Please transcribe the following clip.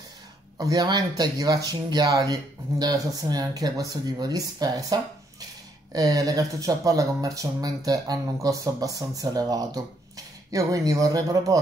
Ovviamente chi va a cinghiali deve sostenere anche questo tipo di spesa. Le cartucce a palla commercialmente hanno un costo abbastanza elevato. Io quindi vorrei proporre